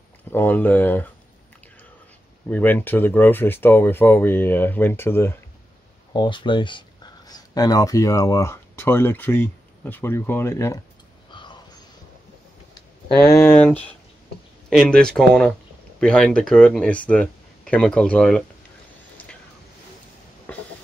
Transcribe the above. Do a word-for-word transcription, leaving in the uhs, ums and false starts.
All the we went to the grocery store before we uh, went to the horse place. And up here our toiletry, that's what you call it, yeah. And in this corner, behind the curtain, is the chemical toilet.